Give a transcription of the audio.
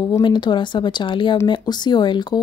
वो मैंने थोड़ा सा बचा लिया। अब मैं उसी ऑयल को